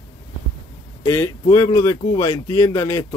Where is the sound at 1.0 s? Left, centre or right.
Centre.